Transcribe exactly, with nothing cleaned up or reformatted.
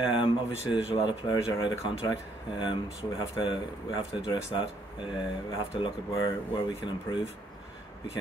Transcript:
Um, obviously, there's a lot of players that are out of contract, um, so we have to we have to address that. Uh, we have to look at where, where we can improve. We can.